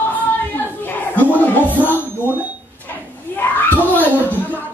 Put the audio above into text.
የሆነ ወፍራም የሆነ ቶሎ አይወርድም።